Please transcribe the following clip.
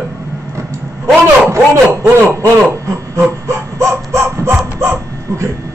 Oh no! Oh no! Oh no! Oh no! Okay.